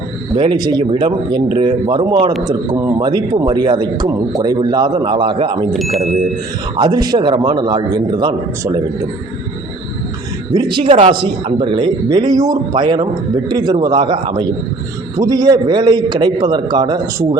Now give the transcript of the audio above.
வேலை செய்யும் இடம் என்று வருமானத்திற்கும் மதிப்பு மரியாதைக்கும் குறைவில்லாத நாளாக அமைந்திருக்கிறது. அதிர்ஷ்டகரமான நாள் என்றுதான் சொல்ல வேண்டும். விருச்சிக ராசி அன்பர்களே, வெளியூர் பயணம் வெற்றி தருவதாக அமையும். புதிய வேலை கிடைப்பதற்கான சூழல்.